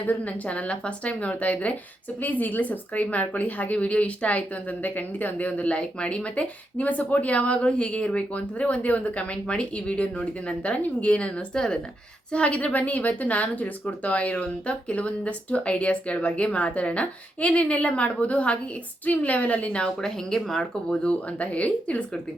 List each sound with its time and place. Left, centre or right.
0.0 s a woman's voice: left
19.8 s speech: centre
21.0 s a woman's voice: left